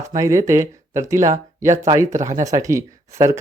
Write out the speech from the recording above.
नाही देते, तर तिला या चाळीत राहण्यासाठी सरकार.